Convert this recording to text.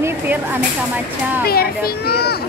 Ini pir aneka macam. Pir ada singo.